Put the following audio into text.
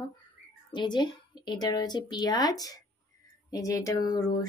এই যে এটা রয়েছে পেঁয়াজ, এই যে এটা।